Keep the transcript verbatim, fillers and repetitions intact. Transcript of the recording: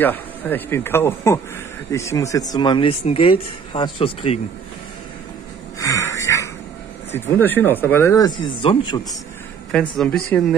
Ja, ich bin K O. Ich muss jetzt zu meinem nächsten Gate Anschluss kriegen. Ja, sieht wunderschön aus, aber leider ist dieses Sonnenschutzfenster so ein bisschen